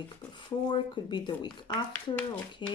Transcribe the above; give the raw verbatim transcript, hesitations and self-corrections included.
Before, could be the week after, okay.